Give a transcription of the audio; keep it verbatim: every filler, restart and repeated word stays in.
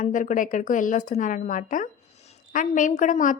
అందరు కూడా ఎక్కడికో వెళ్ళొస్తున్నారనమాట. అండ్ మేము కూడా మా.